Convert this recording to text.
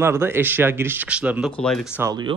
Bunlar da eşya giriş çıkışlarında kolaylık sağlıyor.